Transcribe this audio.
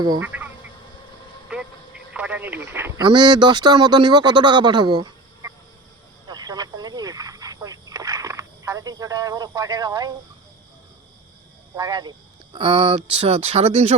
কয়টা নিবি? আমি 10টার মতো নিব, কত টাকা পাঠাবো? 10টার মতো নিবি? ওই 350 টাকা করে কয় টাকা হয় লাগা দি। আচ্ছা, 350।